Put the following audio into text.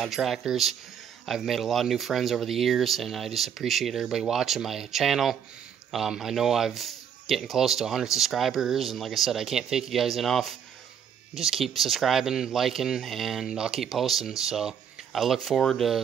Of tractors. I've made a lot of new friends over the years, and I just appreciate everybody watching my channel. I know I've getting close to 100 subscribers, and like I said, I can't thank you guys enough. Just keep subscribing, liking, and I'll keep posting. So I look forward to